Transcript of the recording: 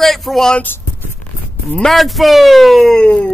Straight for once. Magfo!